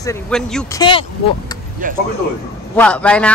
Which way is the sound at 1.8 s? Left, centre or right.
Right.